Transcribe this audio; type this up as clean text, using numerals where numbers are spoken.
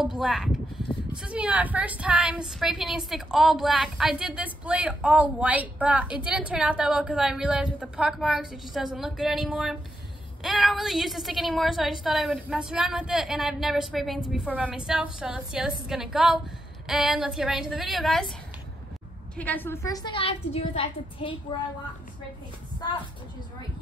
Black. So this is my first time spray painting a stick all black. I did this blade all white, but it didn't turn out that well because I realized with the puck marks it just doesn't look good anymore. And I don't really use the stick anymore, so I just thought I would mess around with it, and I've never spray painted before by myself, so let's see how this is gonna go. And let's get right into the video, guys. Okay guys, so the first thing I have to do is I have to take where I want the spray paint to stop, which is right